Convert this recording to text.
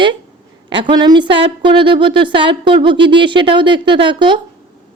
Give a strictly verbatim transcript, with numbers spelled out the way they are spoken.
এখন আমি সার্ভ করে দেবো। তো সার্ভ করবো কি দিয়ে সেটাও দেখতে থাকো।